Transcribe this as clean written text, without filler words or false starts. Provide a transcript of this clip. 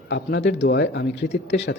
আপনাদের দোয়ায় আমি কৃতিত্বের সাথে।